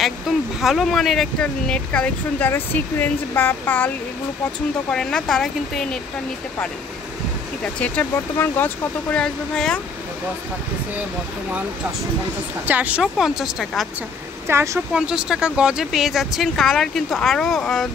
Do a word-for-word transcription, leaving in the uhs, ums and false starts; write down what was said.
একদম ভালো মানের একটা নেট কালেকশন। যারা সিকোয়েন্স বা পাল এগুলো পছন্দ করেন না, তারা কিন্তু এই নেটটা নিতে পারেন। ঠিক আছে, এটার বর্তমান গজ কত করে আসবে ভাইয়া? গজ থাকতেছে বর্তমান চারশো পঞ্চাশ টাকা। চারশো পঞ্চাশ টাকা। আচ্ছা, চারশো পঞ্চাশ টাকা গজে পেয়ে যাচ্ছেন। কালার কিন্তু আরও।